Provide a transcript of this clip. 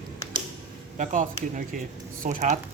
แล้วก็สกิลโอเค soul charge